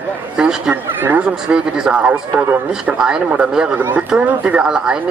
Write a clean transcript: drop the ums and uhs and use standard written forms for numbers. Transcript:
Sehe ich die Lösungswege dieser Herausforderung nicht in einem oder mehreren Mitteln, die wir alle einnehmen.